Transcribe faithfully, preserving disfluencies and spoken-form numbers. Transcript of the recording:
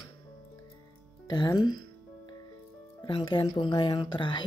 Dan rangkaian bunga yang terakhir.